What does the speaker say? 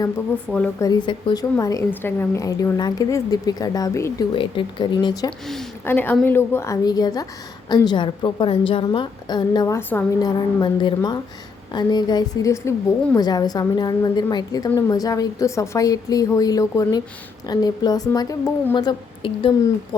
પર ફોલો કરી શકો છો. મારી ઇન્સ્ટાગ્રામની આઈડી હું નાખી દઈશ, દીપિકા ડાબી 288 કરીને છે. અને અમે લોકો આવી ગયા હતા અંજાર, પ્રોપર અંજારમાં નવા સ્વામિનારાયણ મંદિરમાં. અને ગાઈસ, સિરિયસલી બહુ મજા આવે સ્વામિનારાયણ મંદિરમાં, એટલી તમને મજા આવે. એક તો સફાઈ એટલી હોય એ લોકોની અને પ્લસમાં કે બહુ મતલબ એકદમ.